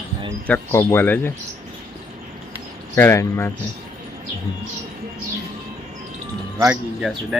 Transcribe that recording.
ચક્કો બોલે છે કરાઈને માથે. વાગી ગયા છે.